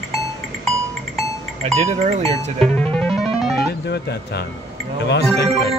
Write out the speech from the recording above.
I did it earlier today. No, you didn't do it that time. No, you lost 10 credits.